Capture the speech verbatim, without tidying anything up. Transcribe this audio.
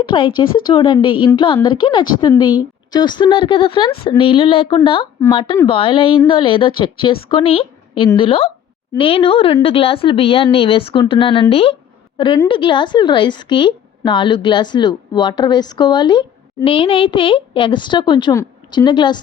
Try చేసి చూడండి, ఇంట్లో అందరికీ నచ్చుతుంది. చూస్తున్నారు కదా ఫ్రెండ్స్, నీళ్లు లేకుండా మటన్ బాయిల్ అయిందో లేదో చెక్ చేసుకొని ఇందులో నేను రెండు గ్లాసులు బియ్యాన్ని వేసుకుంటున్నానండి. రెండు గ్లాసులు రైస్కి నాలుగు గ్లాసులు వాటర్ వేసుకోవాలి. నేనైతే ఎక్స్ట్రా కొంచెం చిన్న గ్లాస్.